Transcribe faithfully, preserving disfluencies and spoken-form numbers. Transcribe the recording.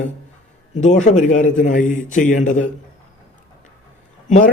ദോഷപരിഹാരത്തിനായി ചെയ്യേണ്ടത്.